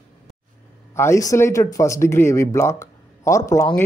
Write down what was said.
Isolated first degree AV block or prolongation.